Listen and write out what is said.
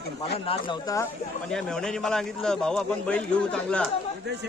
मला नाद नव्हता, पण या मेवण्याने मला सांगितलं, भाऊ, आपण बैल घेऊ चांगला.